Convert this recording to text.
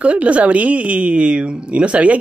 Los abrí y no sabía.